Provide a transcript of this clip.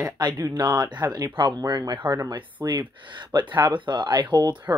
I do not have any problem wearing my heart on my sleeve, but Tabytha, I hold her